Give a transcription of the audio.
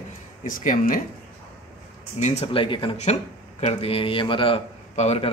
इसके हमने main supply के कनेक्शन कर दिए हैं। ये हमारा पावर का।